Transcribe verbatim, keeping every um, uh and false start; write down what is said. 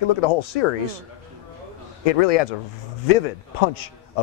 Look at the whole series, it really adds a vivid punch.